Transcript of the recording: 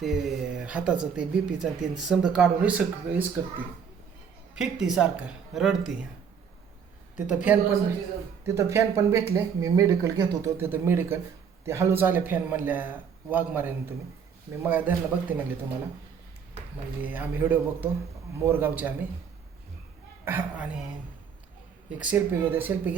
ते हाताचं ते बीपीचं ते संद काढून इसकटती, फेकती, सारखं रडती. तिथं फॅन पण भेटले. मी मेडिकल घेत होतो तिथं मेडिकल ते हळूच आले फॅन, म्हणल्या वाघमारे तुम्ही. मी मग धरणं बघते म्हणले तुम्हाला. म्हणजे आम्ही व्हिडिओ बघतो मोरगावचे आम्ही. आणि एक सेल्फी घेऊ, सेल्फी.